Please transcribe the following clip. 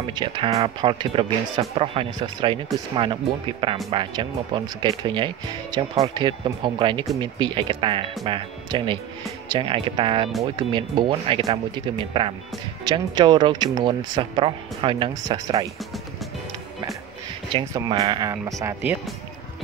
បញ្ជាក់ថាផលធៀបរវាងសិស្សប្រុសហើយនិងសិស្សស្រីនឹងគឺស្មើនឹង4/5បាទអញ្ចឹងបងប្អូនសង្កេតឃើញហើយអញ្ចឹងផលធៀបទំហំកន្លែងនេះគឺមាន2ឯកតាបាទអញ្ចឹងនេះអញ្ចឹងឯកតាមួយគឺមាន4ឯកតាមួយទៀតគឺមាន5អញ្ចឹងចូលរកចំនួនសិស្សប្រុសហើយនិងសិស្សស្រីបាទអញ្ចឹងសូមអានមួយសារទៀត។